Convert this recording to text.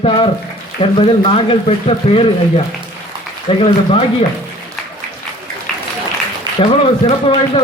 என்பதில் நாங்கள் பெற்ற பேரு ஐயா, எங்களது பாக்கியம். எவ்வளவு சிறப்பு வாய்ந்த.